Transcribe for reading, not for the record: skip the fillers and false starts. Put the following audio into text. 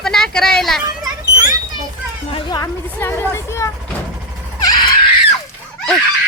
पण करायला. आम्ही दिसला.